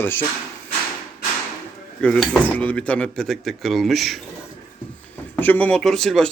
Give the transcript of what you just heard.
Arkadaşlar. Görüyorsunuz, şurada da bir tane petek de kırılmış. Şimdi bu motoru sil baştan.